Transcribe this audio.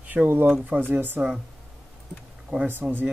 Deixa eu logo fazer essa correçãozinha.